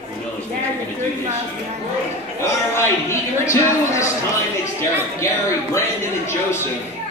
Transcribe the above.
Who knows what you're going to do this year. All right, heat number 2. This time it's Derek, Gary, Brandon, and Joseph.